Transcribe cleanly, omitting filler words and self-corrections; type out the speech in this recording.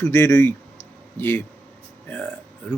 ওই যে।